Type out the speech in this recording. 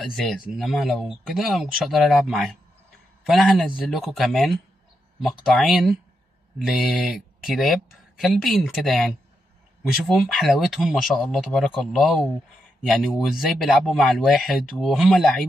ازاز، إنما لو كده مش هقدر العب معاهم. فأنا هنزل لكم كمان مقطعين لكلاب كلبين كده يعني، وشوفوا حلاوتهم ما شاء الله تبارك الله، ويعني وازاي بيلعبوا مع الواحد وهم لعيبة.